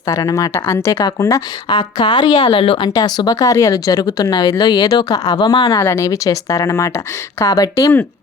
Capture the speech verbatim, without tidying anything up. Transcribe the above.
చేస్తారనమాట. అంతేకాకుండా ఆ కార్యాలలో అంటే ఆ శుభకార్యాలు జరుగుతున్న ఏదో ఒక అవమానాలు అనేవి చేస్తారనమాట. కాబట్టి.